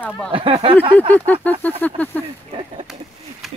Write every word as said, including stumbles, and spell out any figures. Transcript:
Aba.